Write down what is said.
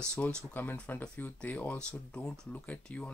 The souls who come in front of you, they also don't look at you on